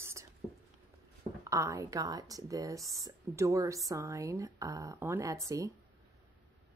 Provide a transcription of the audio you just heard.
I got this door sign on Etsy.